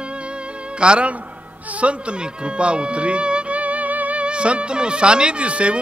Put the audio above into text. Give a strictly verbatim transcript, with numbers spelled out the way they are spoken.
કારણ સંતની કૃપા ઉતરી, સંતનું સાનિધ્ય સેવું.